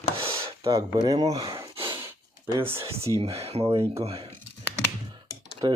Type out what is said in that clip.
Так, беремо PS7 маленьку.